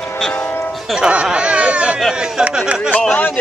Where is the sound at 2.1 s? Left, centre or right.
Centre.